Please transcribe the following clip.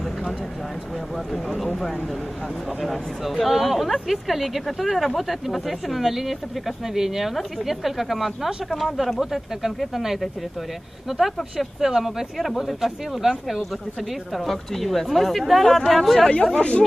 The contact lines, we are working all over in the Luhansk Oblast. У нас есть коллеги, которые работают непосредственно на линии соприкосновения. У нас есть несколько команд. Наша команда работает конкретно на этой территории. Но так вообще в целом ОБСЕ работает по всей Луганской области с обеих сторон. Talk to you as well. Мы всегда рады общаться с людьми.